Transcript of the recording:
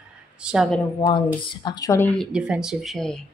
Seven of Wands. Actually, defensive siya eh.